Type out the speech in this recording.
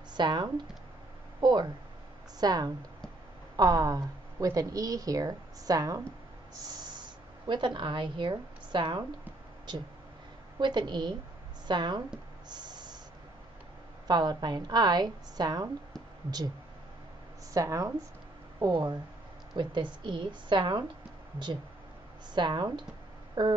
Sound, or, sound, ah, with an E here, sound, s, with an I here, sound, j, with an E, sound, s, followed by an I, sound, j, sounds, or, with this E, sound, j, sound,